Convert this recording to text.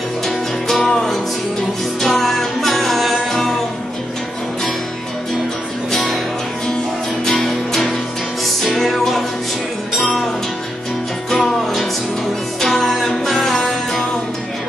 Going to find my own. Say what you want, I'm going to find my own.